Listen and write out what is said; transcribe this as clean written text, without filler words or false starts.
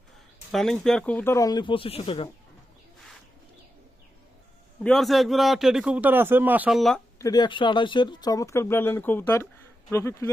Running pair কবুতর only 2500 টাকা। Viewers, একজোড়া টেডি কবুতর আছে, মাশাল্লাহ, টেডি 128-এর চমৎকার ব্লাড কবুতর, রফিক।